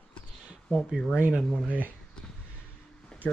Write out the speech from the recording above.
Won't be raining when I get